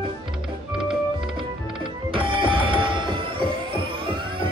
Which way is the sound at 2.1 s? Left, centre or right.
Centre.